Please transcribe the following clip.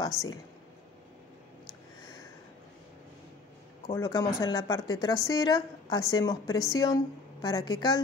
Fácil. Colocamos en la parte trasera, hacemos presión para que